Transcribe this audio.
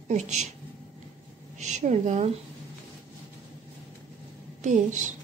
3. Şuradan 1.